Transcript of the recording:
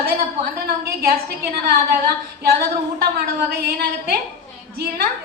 Seven up ಅಂದ್ರೆ ನಮ್ಗೆ gastric ಏನಾರ ಆದಾಗ, ಯಾವ್ದಾದ್ರು ಊಟ ಮಾಡುವಾಗ ಏನಾಗುತ್ತೆ? ಜೀರ್ಣ.